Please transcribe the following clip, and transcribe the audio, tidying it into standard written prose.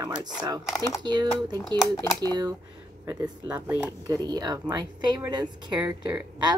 Downwards. So thank you, thank you, thank you for this lovely goodie of my favoriteest character